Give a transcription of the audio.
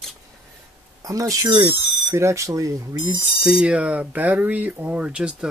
I'm not sure if it actually reads the battery or just the